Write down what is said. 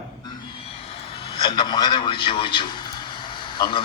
എന്റെ മകനെ വിളിച്ച് ചോദിച്ചു, അങ്ങ്.